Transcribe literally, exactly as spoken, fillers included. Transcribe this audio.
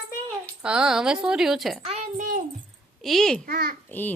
હા, હવે શું રહ્યું છે? ઈ ઈ.